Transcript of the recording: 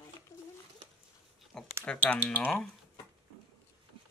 ఒక్క కన్ను.